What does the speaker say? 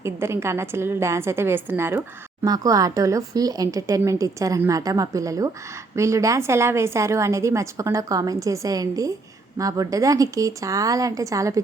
ఇద్దరు ఇంకా అన్న చెల్లెలు డ్యాన్స్ అయితే వేస్తున్నారు. మాకు ఆటోలో ఫుల్ ఎంటర్టైన్మెంట్ ఇచ్చారనమాట మా పిల్లలు. వీళ్ళు డ్యాన్స్ ఎలా వేశారు అనేది మర్చిపోకుండా కామెంట్ చేసేయండి. మా బుడ్డదానికి చాలా అంటే చాలా.